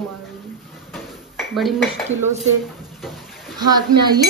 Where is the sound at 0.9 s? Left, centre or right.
Centre.